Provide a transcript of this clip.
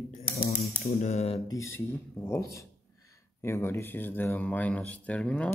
Onto the DC volts. Here you go, this is the minus terminal.